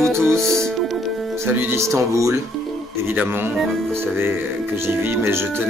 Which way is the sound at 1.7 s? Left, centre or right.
Right.